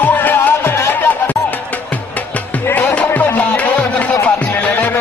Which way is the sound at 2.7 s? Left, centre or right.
Left.